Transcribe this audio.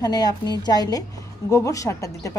এখানে আপনি চাইলে গোবর সারটা দিতে পারেন।